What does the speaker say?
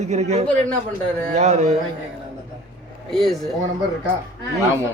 இருக்கு. இவர் என்ன பண்றாரு? யாரு? ஐஏஎஸ். உங்க நம்பர் இருக்கா? ராமு.